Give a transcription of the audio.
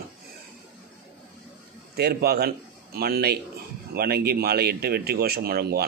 தேர்ப்பாகன் மண்ணை வணங்கி மாலையிட்டு வெற்றி கோஷம் முழங்குவான்.